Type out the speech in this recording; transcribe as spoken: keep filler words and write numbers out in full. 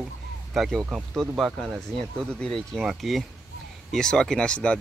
Tá aqui o campo todo bacanazinho, todo direitinho aqui. E só aqui na cidade.